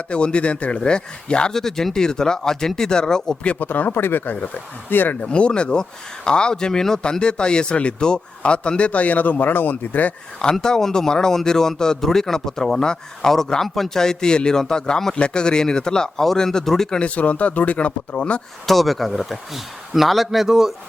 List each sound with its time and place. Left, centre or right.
0.1 s speech: left
3.6 s speech: left
5.2 s speech: left
10.4 s speech: centre
17.0 s speech: left
18.6 s a man's voice: centre